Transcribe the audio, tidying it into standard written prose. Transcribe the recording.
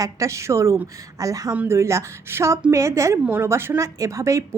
একটা শোরুম। আলহামদুলিল্লাহ, সব মেয়েদের মনোবাসনা এভাবেই।